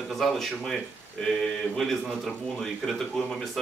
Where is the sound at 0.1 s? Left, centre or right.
Centre.